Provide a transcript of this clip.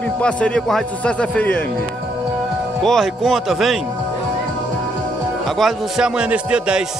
Em parceria com a Rádio Sucesso FM. Corre, conta, vem. Aguardo você amanhã nesse dia 10.